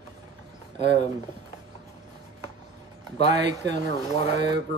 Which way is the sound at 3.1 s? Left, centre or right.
Right.